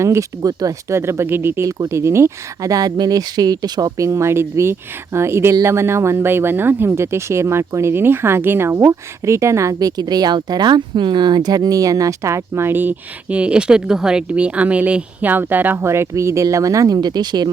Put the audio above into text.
ನಂಗೆ ಎಷ್ಟು ಗೊತ್ತು ಅಷ್ಟು ಅದರ ಬಗ್ಗೆ ಡೀಟೇಲ್ ಕೊಟ್ಟಿದ್ದೀನಿ. ಅದಾದಮೇಲೆ ಸ್ಟ್ರೀಟ್ ಶಾಪಿಂಗ್ ಮಾಡಿದ್ವಿ. ಇದೆಲ್ಲವನ್ನು one by one ನಿಮ್ಮ ಜೊತೆ ಶೇರ್ ಮಾಡ್ಕೊಂಡಿದ್ದೀನಿ. ಹಾಗೆ ನಾವು ರಿಟರ್ನ್ ಆಗಬೇಕಿದ್ರೆ ಯಾವ ಥರ ಜರ್ನಿಯನ್ನು ಸ್ಟಾರ್ಟ್ ಮಾಡಿ ಎಷ್ಟೊತ್ತಿಗೆ ಹೊರಟ್ವಿ, ಆಮೇಲೆ ಯಾವ ಥರ ಹೊರಟ್ವಿ, ಇದೆಲ್ಲವನ್ನು ನಿಮ್ಮ ಜೊತೆ ಶೇರ್.